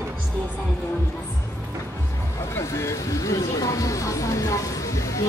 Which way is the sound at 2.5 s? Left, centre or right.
Left.